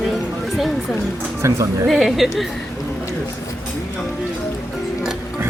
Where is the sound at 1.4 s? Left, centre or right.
Right.